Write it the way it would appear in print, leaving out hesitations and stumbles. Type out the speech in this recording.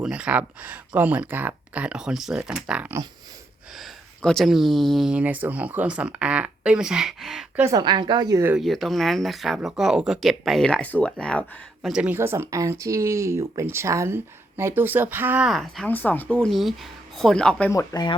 นะครับ ก็เหมือนกับการออกคอนเสิร์ตต่างๆเนาะ ก็จะมีในส่วนของเครื่องสำอางเอ้ยไม่ใช่ เครื่องสำอางก็อยู่ตรงนั้นนะครับ แล้วก็โอก็เก็บไปหลายส่วนแล้ว มันจะมีเครื่องสำอางที่อยู่เป็นชั้นในตู้เสื้อผ้าทั้งสองตู้นี้ขนออกไปหมดแล้ว